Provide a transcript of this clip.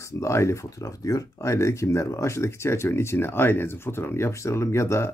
Aslında aile fotoğrafı diyor. Ailede kimler var? Aşağıdaki çerçevenin içine ailenizin fotoğrafını yapıştıralım ya da